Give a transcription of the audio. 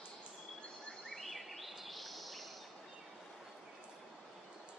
(no speech)